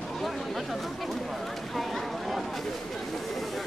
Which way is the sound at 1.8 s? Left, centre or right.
Centre.